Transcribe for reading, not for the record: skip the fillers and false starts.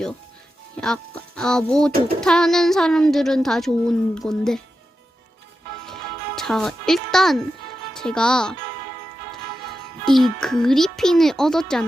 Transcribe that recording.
약간, 뭐 좋다는 사람들은 다 좋은 건데. 자, 일단 제가 이 그리핀을 얻었잖아요.